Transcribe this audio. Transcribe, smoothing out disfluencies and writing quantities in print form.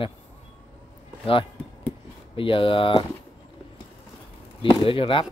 Rồi bây giờ đi rửa cho ráp.